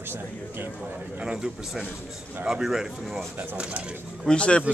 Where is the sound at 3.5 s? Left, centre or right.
Right.